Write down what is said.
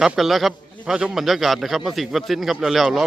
กลับกันแล้วครับพาชมบรรยากาศนะครับ มาฉีดวัคซีนครับแล้วๆ รอ